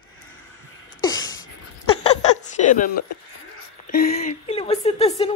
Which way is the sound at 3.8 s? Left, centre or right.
Left.